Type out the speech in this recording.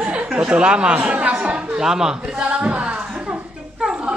Foto lama. Lama. Berita lama.